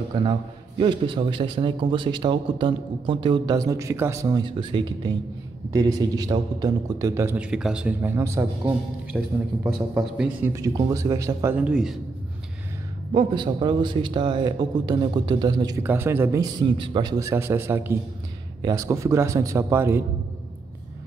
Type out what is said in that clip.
Do canal. E hoje, pessoal, vou estar ensinando aí como você está ocultando o conteúdo das notificações. Você que tem interesse de estar ocultando o conteúdo das notificações, mas não sabe como, vou estar ensinando aqui um passo a passo bem simples de como você vai estar fazendo isso. Bom, pessoal, para você estar ocultando o conteúdo das notificações é bem simples, basta você acessar aqui as configurações do seu aparelho.